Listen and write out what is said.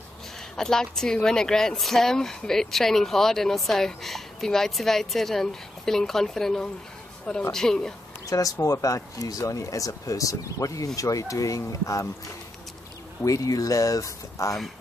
I'd like to win a Grand Slam, training hard and also be motivated and feeling confident on what I'm doing. Yeah. Tell us more about you, Zani, as a person. What do you enjoy doing? Where do you live?